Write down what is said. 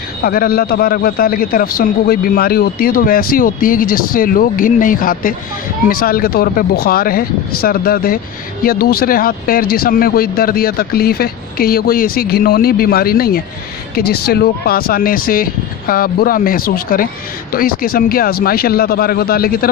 अगर अल्लाह तबारक व तआला की तरफ से उनको कोई बीमारी होती है तो वैसी होती है कि जिससे लोग घिन नहीं खाते। मिसाल के तौर पे बुखार है, सर दर्द है या दूसरे हाथ पैर जिस्म में कोई दर्द या तकलीफ़ है, कि ये कोई ऐसी घिनौनी बीमारी नहीं है कि जिससे लोग पास आने से बुरा महसूस करें। तो इस किस्म की आज़माइश अल्लाह तबारक व तआला की तरफ।